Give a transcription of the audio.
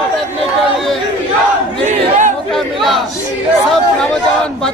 करने के लिए मौका मिला। सब नौजवान।